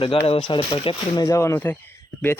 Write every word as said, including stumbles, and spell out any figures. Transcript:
ગાળે વસાડે પર ટ્રેક્ટરમાં જવાનું થાય. બે.